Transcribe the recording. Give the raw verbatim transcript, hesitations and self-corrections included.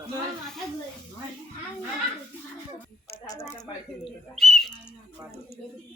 মাথা ঘুরে।